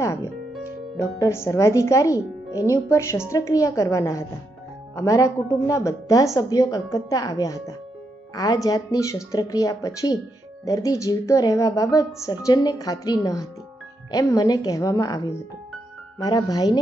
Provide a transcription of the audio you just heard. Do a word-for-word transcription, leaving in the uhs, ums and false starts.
આવ્યો. ડૉક્ટર સર્વાધિકારી એની ઉપર શસ્ત્રક્રિયા કરવાના હતા. અમારા કુટુંબના બધા સભ્યો કલકત્તા આવ્યા હતા. આ જાતની શસ્ત્રક્રિયા પછી દર્દી જીવતો રહેવા બાબત સર્જનને ખાતરી ન હતી એમ મને કહેવામાં આવ્યું હતું. મારા ભાઈને.